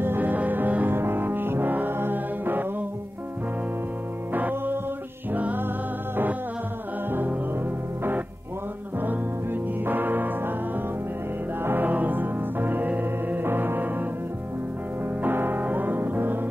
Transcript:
Shiloh, oh Shiloh, 100 years, how many thousands dead?